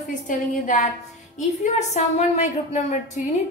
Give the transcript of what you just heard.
Is telling you that if you are someone, my group number 2, you need